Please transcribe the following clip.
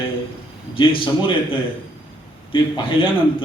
जे समोर येत आहे ते पाहिल्यानंतर.